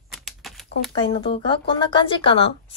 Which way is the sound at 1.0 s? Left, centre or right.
Centre.